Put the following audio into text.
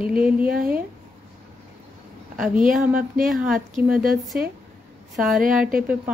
ले लिया है। अब ये हम अपने हाथ की मदद से सारे आटे पे।